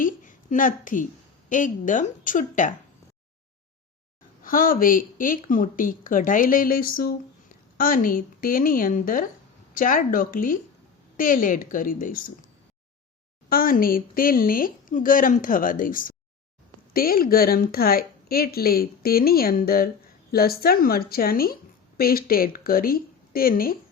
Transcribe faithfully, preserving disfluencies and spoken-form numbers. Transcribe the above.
નથી, એકદમ છૂટા. હવે એક મોટી કઢાઈ લઈ લઈશું અને તેની અંદર ચાર ડોકલી તેલ એડ કરી દઈશું અને તેલને ગરમ થવા દઈશું. તેલ ગરમ થાય એટલે તેની અંદર લસણ મરચાંની પેસ્ટ એડ કરી તેને.